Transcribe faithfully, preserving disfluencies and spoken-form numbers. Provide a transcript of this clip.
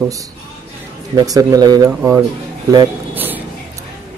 Back side में लगेगा और ब्लैक।